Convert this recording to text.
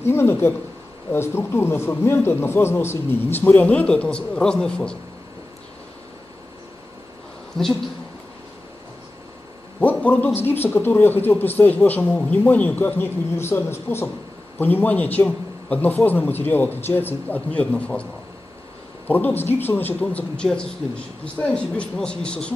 Именно как структурные фрагменты однофазного соединения. Несмотря на это, это у нас разные фазы. Значит, вот парадокс Гиббса, который я хотел представить вашему вниманию как некий универсальный способ понимания, чем однофазный материал отличается от неоднофазного. Парадокс Гиббса, значит, он заключается в следующем. Представим себе, что у нас есть сосуд.